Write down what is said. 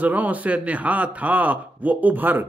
नजरों से निहा था वो उभर।